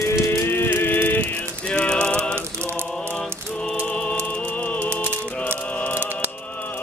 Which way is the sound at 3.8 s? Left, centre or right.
Centre.